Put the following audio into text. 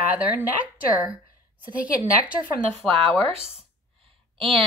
Gather nectar. So they get nectar from the flowers. And